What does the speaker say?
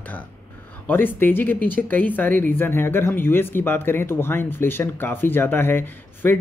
था। और इस तेज़ी के पीछे कई सारे रीज़न हैं। अगर हम यूएस की बात करें तो वहाँ इन्फ्लेशन काफ़ी ज़्यादा है। फेड।